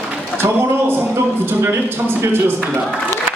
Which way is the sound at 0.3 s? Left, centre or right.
Right.